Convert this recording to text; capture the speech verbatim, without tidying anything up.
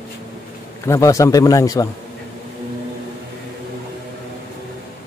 Kenapa sampai menangis, Bang?